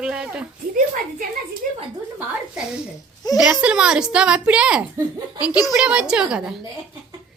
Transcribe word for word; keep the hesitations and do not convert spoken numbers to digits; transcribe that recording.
చిదిగిపోద్ది, చిన్న చిదిగిపోద్ది, ఉండు, మారుస్తారు ఉండు. డ్రెస్సులు మారుస్తావు అప్పుడే? ఇంక ఇప్పుడే వచ్చావు కదా.